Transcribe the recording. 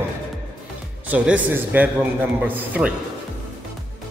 So this is bedroom number 3.